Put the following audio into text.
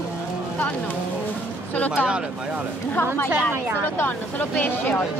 Tonno. Solo tonno. Maiale, maiale. No, maiale, solo tonno, solo pesce oggi.